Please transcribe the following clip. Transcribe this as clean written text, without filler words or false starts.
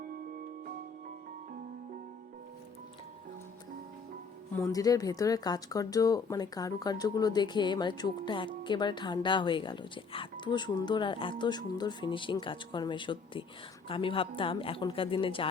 মন্দিরের ভেতরের কাজকর্য মানে কারুকার্যগুলো দেখে মানে চোখটা একেবারে ঠান্ডা হয়ে গেল যে এত সুন্দর আর এত সুন্দর ফিনিশিং কাজকর্মে। সত্যি আমি ভাবতাম এখনকার দিনে যে।